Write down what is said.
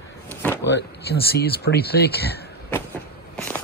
But you can see it's pretty thick.